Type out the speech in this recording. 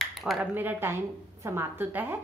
और अब मेरा टाइम समाप्त होता है।